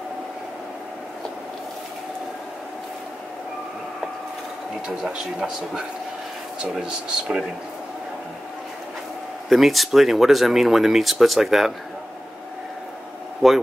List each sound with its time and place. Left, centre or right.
4.8 s speech: centre
9.5 s speech: centre
13.4 s speech: centre